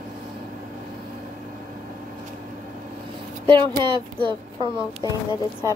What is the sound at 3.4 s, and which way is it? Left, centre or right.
Speech, centre.